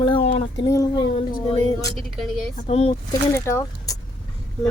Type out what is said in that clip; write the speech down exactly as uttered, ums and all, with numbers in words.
നമ്മള് ഓണത്തിന് ഇങ്ങനെ പോയിക്കൊണ്ടിരിക്കണ്. പോയിക്കൊണ്ടിരിക്കാണ് guys. അപ്പം മുത്തൊക്കെ ഉണ്ട് കേട്ടോ.